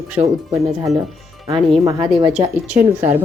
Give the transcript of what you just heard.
वृक्ष उत्पन्न झालं आणि महादेवाच्या इच्छेनुसार.